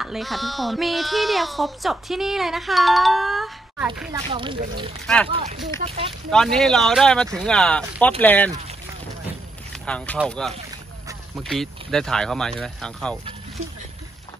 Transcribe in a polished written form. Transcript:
เลยค่ะทุกคน มีที่เดียวครบจบที่นี่เลยนะคะ ที่รับรองอยู่ตรงนี้ อ่ะ ดูสักแป๊บ ตอนนี้เราได้มาถึงป๊อปแลนด์ ทางเข้าก็ เมื่อกี้ได้ถ่ายเข้ามาใช่ไหมทางเข้า